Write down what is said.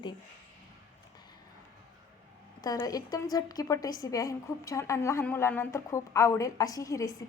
तर एकदम झटकीपट रेसिपी आहे, खूप छान आणि लहान मुलांना तर खूप आवडेल अशी ही रेसिपी.